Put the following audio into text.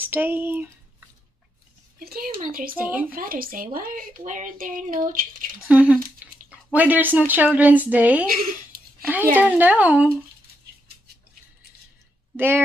Day. If there are Mother's Day and Father's Day, why are there no Children's Day? Why there's no Children's Day? I don't know. There.